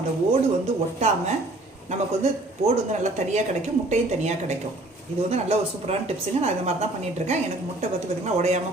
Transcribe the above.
அந்த ஓடு வந்து ஒட்டாமல் நமக்கு வந்து ஓடு வந்து நல்லா தனியாக கிடைக்கும், முட்டையும் தனியாக கிடைக்கும். இது வந்து நல்ல ஒரு சூப்பரான டிப்ஸுங்க. நான் இந்த மாதிரி தான் பண்ணிகிட்ருக்கேன். எனக்கு முட்டை வந்து பார்த்திங்கன்னா உடையாமல்.